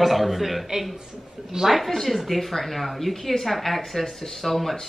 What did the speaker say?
I remember that. Life is just different now. You kids have access to so much.